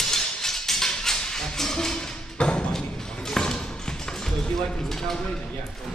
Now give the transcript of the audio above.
So if you like the Wutao way, then yeah.